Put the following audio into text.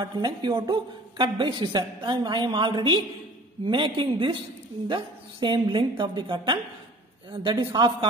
Length you have to cut by scissor. I am already making this in the same length of the curtain, that is half.